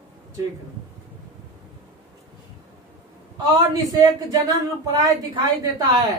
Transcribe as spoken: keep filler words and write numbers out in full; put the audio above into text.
ठीक है। और निषेक जनन प्राय दिखाई देता है।